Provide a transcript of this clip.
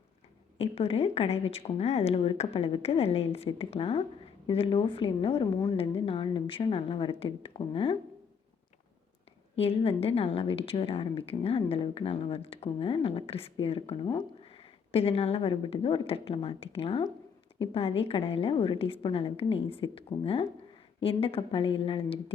இப்போ ஒரு கடாய் வச்சுக்கோங்க. அதில் ஒரு கப் அளவுக்கு வெள்ளை எள் சேர்த்துக்கலாம். இது லோ ஃப்ளேமில் ஒரு 3லேருந்து 4 நிமிஷம் நல்லா வறுத்து எடுத்துக்கோங்க. எள் வந்து நல்லா வெடித்து வர ஆரம்பிக்குங்க. அந்தளவுக்கு நல்லா வறுத்துக்கோங்க. நல்லா கிறிஸ்பியாக இருக்கணும். இப்போ இது நல்லா வறுபட்டது ஒரு தட்டில் மாற்றிக்கலாம். இப்போ அதே கடாயில் ஒரு டீஸ்பூன் அளவுக்கு நெய் சேர்த்துக்கோங்க. எந்த கப்பால் எள் அளந்துருத்தீங்களோ.